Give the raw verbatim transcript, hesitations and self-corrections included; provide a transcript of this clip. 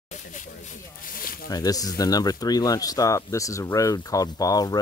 All right, this is the number three lunch stop. This is a road called Ball Road.